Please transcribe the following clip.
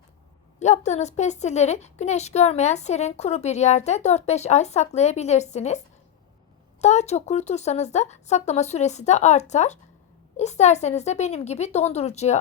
Yaptığınız pestilleri güneş görmeyen serin kuru bir yerde 4-5 ay saklayabilirsiniz. Daha çok kurutursanız da saklama süresi de artar. İsterseniz de benim gibi dondurucuya